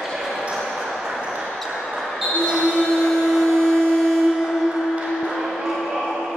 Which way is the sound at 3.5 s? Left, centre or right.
Centre.